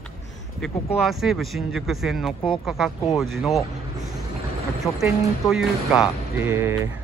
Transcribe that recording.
で、ここは西武新宿線の高架化工事の拠点というか、